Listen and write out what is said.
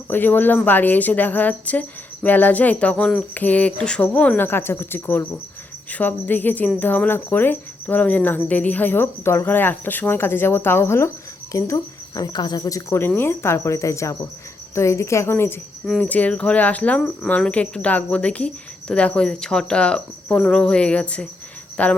ওই যে বললাম বাড়ি এসে দেখা যাচ্ছে বেলা যায়, তখন খেয়ে একটু শোবো না কাচাকুচি করব। সব দিকে চিন্তা ভাবনা করে তো ভাবলাম যে না, দেরি হয় হোক, দরকার হয় 8টার সময় কাজে যাব তাও ভালো, কিন্তু আমি কাচাকুচি করে নিয়ে তারপরে তাই যাব। তো এদিকে এখন এই যে নিচের ঘরে আসলাম, মানুকে একটু ডাকবো দেখি। তো দেখো 6:15 হয়ে গেছে। তার।